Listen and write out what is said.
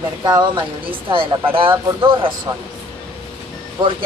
Mercado mayorista de La Parada por dos razones. Porque